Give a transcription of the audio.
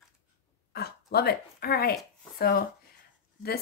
Oh, love it. All right. So this